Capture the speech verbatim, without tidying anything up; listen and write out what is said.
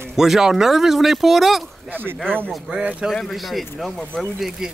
Was y'all nervous when they pulled up? This shit normal, bro. I told you this shit normal, bro. We been getting.